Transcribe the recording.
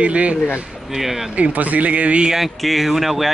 Imposible que digan que es una weá.